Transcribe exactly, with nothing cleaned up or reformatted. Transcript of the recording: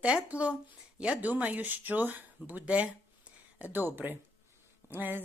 Тепло, я думаю, що буде добре.